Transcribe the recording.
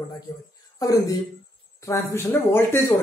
ഉണ്ടാക്കിയാൽ മതി. അവരെന്ത് ചെയ്യും? ട്രാൻസ്മിഷനിലെ വോൾട്ടേജ്.